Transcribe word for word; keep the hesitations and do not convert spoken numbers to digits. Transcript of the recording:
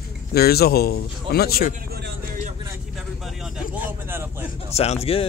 There is a hole. I'm not sure. We're not gonna go down there yet. We're gonna keep everybody on deck. We'll open that up later, though. Sounds good.